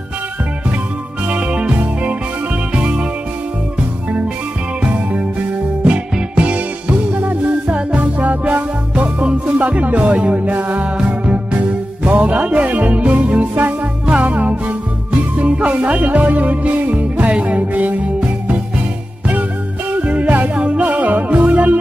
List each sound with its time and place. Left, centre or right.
1.3 s music: right
6.3 s music: right
19.9 s music: right